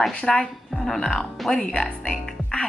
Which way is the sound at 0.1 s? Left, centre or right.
Left.